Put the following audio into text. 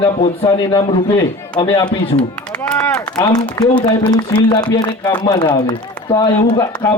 પ્રોત્સાહન ઇનામ રૂપે અમે આપીશું. આમ કેવું થાય, પેલું શિલ્ડ આપીએ અને કામમાં ના આવે, તો આ એવું કામ.